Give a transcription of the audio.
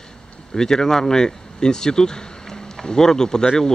Ветеринарный институт городу подарил.